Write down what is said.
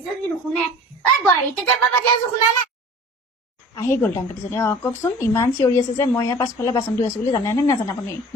নুশুনে। ঐ বোৱাৰী, তেতিয়া পৰা পাতি আছো, শুনা নাই? আহি গ'ল ডাংকাটিজনী। অঁ, কওকচোন, ইমান চিঞৰি আছে যে, মই ইয়াৰ পাছফালে বাচন ধুই আছো বুলি জানে নে নাজানে আপুনি?